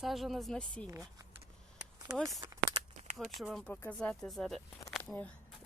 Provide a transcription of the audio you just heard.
Саджана з насіння. Ось хочу вам показати зараз.